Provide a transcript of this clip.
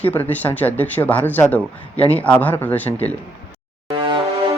प्रतिष्ठानचे अध्यक्ष भारत जाधव यांनी आभार प्रदर्शन केले.